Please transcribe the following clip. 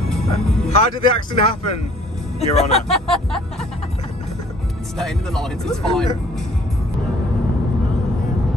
How did the accident happen, Your Honour? It's staying in the lines, it's fine.